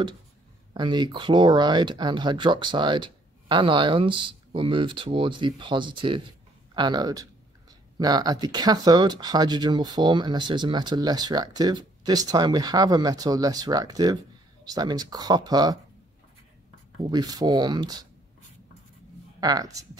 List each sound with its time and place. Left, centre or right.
0.7 s speech: centre
17.1 s speech: centre
19.4 s speech: centre